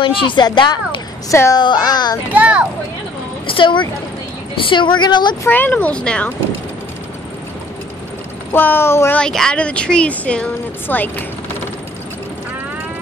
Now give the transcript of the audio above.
When she said that. So, Go. So we're gonna look for animals now. Whoa, we're like out of the trees soon. It's like.